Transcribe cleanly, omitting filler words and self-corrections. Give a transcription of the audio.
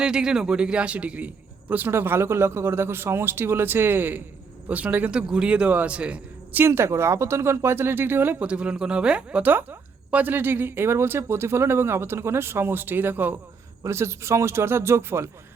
Degree, 90 degree, 80 degree. প্রশ্নটা ভালো করে লক্ষ্য করো, দেখো সমষ্টি বলেছে, প্রশ্নটা কিন্তু ঘুরিয়ে দেওয়া আছে। চিন্তা করো, আপতন কোণ 45 ডিগ্রি হলে প্রতিফলন কোণ হবে কত? 45 ডিগ্রি। এবার বলছে প্রতিফলন এবং আপতন কোণের সমষ্টি। এই দেখো বলেছে সমষ্টি অর্থাৎ যোগফল।